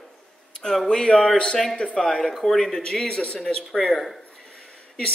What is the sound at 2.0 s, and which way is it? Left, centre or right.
A man's voice, centre.